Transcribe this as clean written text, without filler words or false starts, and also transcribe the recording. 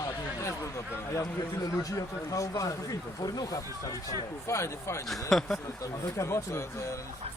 Też był na A ja mówię, tyle ludzi, ja to mało Pornucha puszczali. Fajnie, fajnie, nie? Tam A Beka była czy nie? Zajaraliśmy.